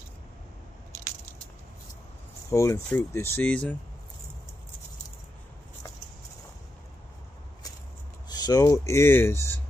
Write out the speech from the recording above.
Holding fruit this season. So is